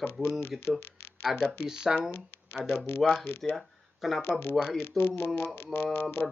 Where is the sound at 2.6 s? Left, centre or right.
Left.